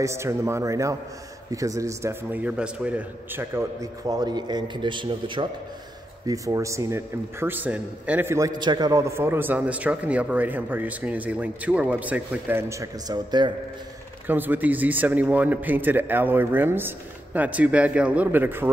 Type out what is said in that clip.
Turn them on right now, because it is definitely your best way to check out the quality and condition of the truck before seeing it in person. And if you'd like to check out all the photos on this truck, in the upper right hand part of your screen is a link to our website. Click that and check us out there. Comes with the Z71 painted alloy rims. Not too bad, got a little bit of corrosion.